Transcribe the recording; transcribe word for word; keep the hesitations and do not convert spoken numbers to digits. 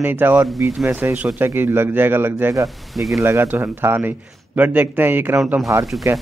नहीं था और बीच में ऐसे ही सोचा कि लग जाएगा लग जाएगा, लेकिन लगा तो था नहीं। बट देखते हैं, एक राउंड तो हम हार चुके हैं।